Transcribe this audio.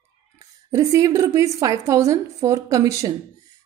Received ₹5,000 for commission.